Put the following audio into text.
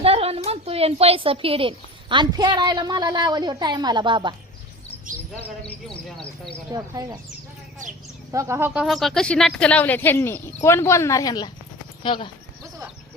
धरण म्हणतोय आणि पैसा फेडेन आणि फेडायला मला लावल ह्यो टायमाला बाबा. मी घेऊन देणार आहे, काय करायचं? हो काय का? हो का, हो का, हो का, कशी नाटकं लावलेत ह्यांनी. कोण बोलणार ह्यांना? हो का?